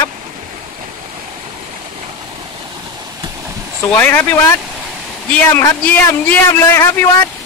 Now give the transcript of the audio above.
สวยครับพี่วัด เยี่ยมครับเยี่ยมเยี่ยมเลยครับพี่วัด